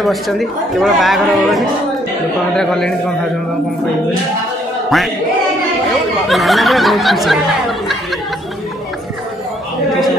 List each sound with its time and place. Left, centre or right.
0.0 s speech: centre
4.8 s speech: centre
6.2 s speech: centre